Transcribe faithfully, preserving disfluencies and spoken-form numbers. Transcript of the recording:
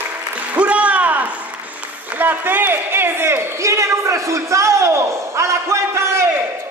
Juradas, la T es de... Tienen un resultado a la cuenta de...